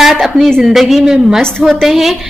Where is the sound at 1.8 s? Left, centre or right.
Centre.